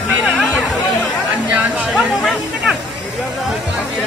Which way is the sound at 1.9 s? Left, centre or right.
Centre.